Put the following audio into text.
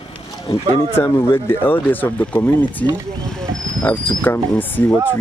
And anytime we work, the elders of the community have to come and see what